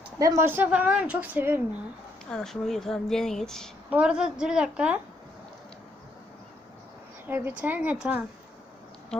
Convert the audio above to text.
Ben Barcelona formalarını çok seviyorum ya. Anlaşıma gidiyor. Tamam, diğerine geç. Bu arada dur bir dakika. Rakuten, he tamam. Ne